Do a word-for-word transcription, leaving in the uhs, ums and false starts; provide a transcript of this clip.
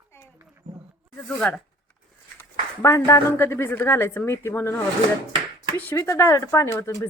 जुगाड भांडं आणून कधी भिजत घालायचं मेथी म्हणून हवं भिजत. पिशवी तर डायरेक्ट पाणी ओतून भिजत.